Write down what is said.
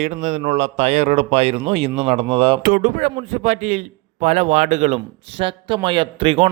നേരിടുന്നതിനുള്ള തയ്യാറെടുപ്പായിരുന്നു ഇന്ന് നടന്നത്. തൊടുപുഴ മുനിസിപ്പാലിറ്റിയിൽ പല വാർഡുകളും ശക്തമായ ത്രികോണ.